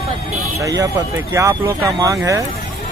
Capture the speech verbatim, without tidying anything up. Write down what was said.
सही पद पे। क्या आप लोग का मांग है?